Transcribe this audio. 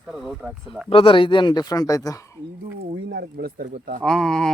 Rotor ಹಾಕ್ಸಲ್ಲ. Brother, ಇದೇನು different ಐತೆ? ಇದು ಹೂವಿನ ಹಾರಕ್ಕೆ ಬಳಸ್ತಾರೆ ಗೊತ್ತಾ? ಹಾಂ.